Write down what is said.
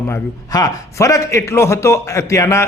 આવ્યું. હા, ફરક એટલો હતો ત્યાંના.